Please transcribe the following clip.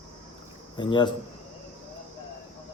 ఏం చేస్తా?